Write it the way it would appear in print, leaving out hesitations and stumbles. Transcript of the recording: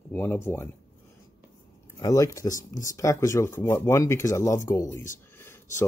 One of one. I liked this. This pack was really cool. One, because I love goalies. So